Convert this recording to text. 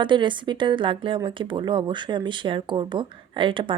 আমাদের রেসিপিটা লাগলে আমাকে বলো, অবশ্যই আমি শেয়ার করব। আর এটা।